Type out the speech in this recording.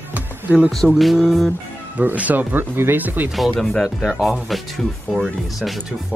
They look so good. So we basically told them that they're off of a 240, since the 240.